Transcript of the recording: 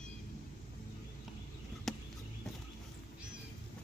(no speech)